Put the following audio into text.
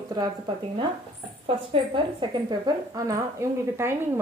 கொடுக்குறாரு பார்த்தீங்கன்னா first paper, second paper. ஆனால் இவங்களுக்கு டைமிங்.